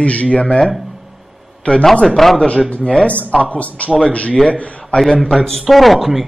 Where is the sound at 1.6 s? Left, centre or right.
Left.